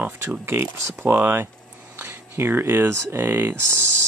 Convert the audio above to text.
Off to a gate supply. Here is a